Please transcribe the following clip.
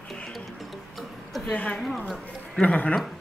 Okay, hang on.